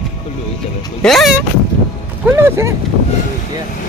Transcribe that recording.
ખુલ્લું છે. હે, ખુલ્લું છે.